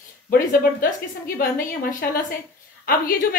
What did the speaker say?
बड़ी ज़बरदस्त किस्म की बन रही है माशाल्लाह से। अब ये जो मैं